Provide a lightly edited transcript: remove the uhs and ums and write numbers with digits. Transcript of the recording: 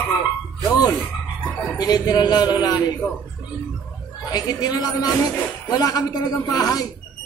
Doon, tinitira lang ng nanay ko. Nakikitira lang ng nanay ko. Wala kami talagang bahay.